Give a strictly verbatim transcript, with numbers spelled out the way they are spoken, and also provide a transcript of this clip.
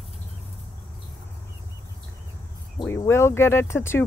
We will get it to two.